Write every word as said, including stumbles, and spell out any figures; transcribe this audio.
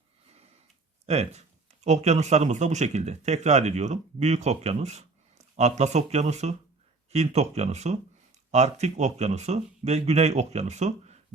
Evet, okyanuslarımız da bu şekilde. Tekrar ediyorum. Büyük Okyanus, Atlas Okyanusu, Hint Okyanusu, Arktik Okyanusu ve Güney Okyanusu.